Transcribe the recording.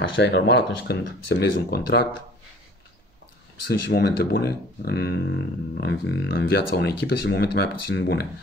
Așa e normal atunci când semnezi un contract. Sunt și momente bune în viața unei echipe și momente mai puțin bune.